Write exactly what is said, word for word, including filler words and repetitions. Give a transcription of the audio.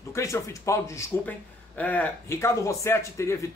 Do Christian Fittipaldi, desculpem. É, Ricardo Rossetti teria vitória.